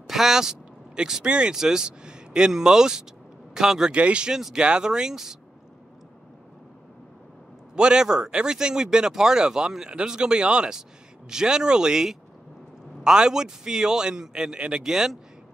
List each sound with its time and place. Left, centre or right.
0.0 s speech: centre
3.9 s speech: right
4.4 s speech: centre
7.7 s speech: centre